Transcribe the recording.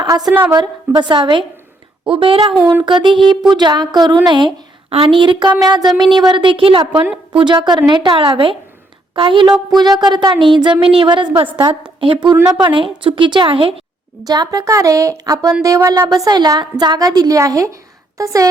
आसनावर बसावे. उभे राहून कधीही पूजा करू नये आणि रिकाम्या जमिनीवर देखील आपण पूजा करणे टाळावे. काही लोक पूजा करताना जमिनीवरच बसतात, हे पूर्णपणे चुकीचे आहे. ज्या प्रकारे आपण देवाला बसायला जागा दिली आहे, तसे.